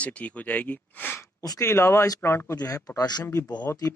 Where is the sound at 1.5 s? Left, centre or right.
Left.